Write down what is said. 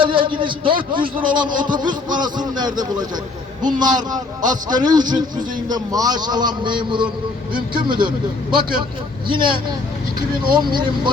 Antalya'ya gidiş 400 lira olan otobüs parasını nerede bulacak? Bunlar asgari ücret düzeyinde maaş alan memurun mümkün müdür? Bakın yine 2011'in